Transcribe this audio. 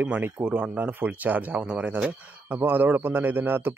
മണിക്കൂർ കൊണ്ടാണ് full charge ആവുമെന്ന് പറയുന്നത്. അപ്പോൾ അതോടൊപ്പം തന്നെ ഇതിനകത്ത്